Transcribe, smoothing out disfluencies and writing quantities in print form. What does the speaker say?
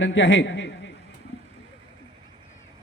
विनंती आहे.